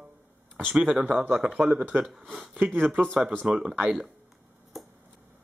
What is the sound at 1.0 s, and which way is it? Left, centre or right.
Speech, right.